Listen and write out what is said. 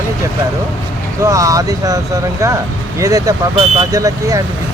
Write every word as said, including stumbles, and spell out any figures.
చెప్పారు. సో ఆ ఆదేశానుసారంగా ఏదైతే ప్రజలకి అండ్.